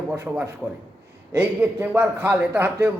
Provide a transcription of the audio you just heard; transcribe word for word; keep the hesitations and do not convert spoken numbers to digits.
বসবাস করে। এই যে টেঙ্গার খাল, এটা হচ্ছে।